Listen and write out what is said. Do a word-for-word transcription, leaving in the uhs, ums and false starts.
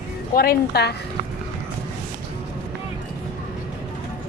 forty.